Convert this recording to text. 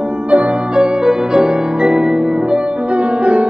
(no speech)